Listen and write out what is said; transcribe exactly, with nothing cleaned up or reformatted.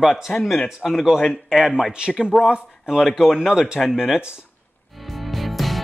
About ten minutes, I'm gonna go ahead and add my chicken broth and let it go another ten minutes.